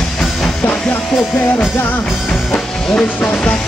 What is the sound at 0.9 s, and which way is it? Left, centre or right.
Music, left.